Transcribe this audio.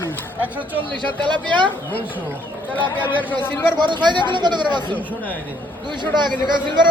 140। আর tilapia? 150। Tilapia 150। Silver বড় size এগুলো কত করে পাচ্ছ? 200 টাকা কেজি। 200 টাকা কেজি। সিলভার।